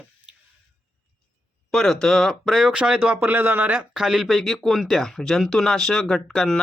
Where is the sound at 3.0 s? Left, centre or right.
Right.